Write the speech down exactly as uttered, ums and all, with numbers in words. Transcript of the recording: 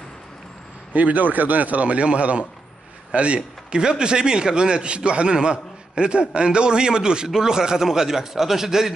هي بتدور الكردونات هذوما اللي هم هذوما. هذه كيف يبدو سايبين الكردونات، تشد واحد منهم، ها ريتها؟ أنا ندور وهي ما تدورش، تدور الأخرى خاطر غادي بعكس. نشد هذه.